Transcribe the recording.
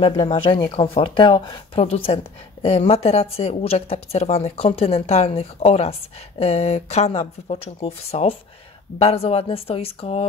Meble Marzenie Conforteo, producent materacy, łóżek tapicerowanych kontynentalnych oraz kanap wypoczynków SOF. Bardzo ładne stoisko.